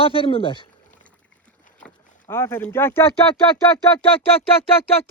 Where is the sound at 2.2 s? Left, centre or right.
Centre.